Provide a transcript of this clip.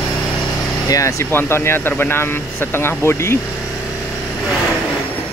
Ya, si pontonnya terbenam setengah bodi.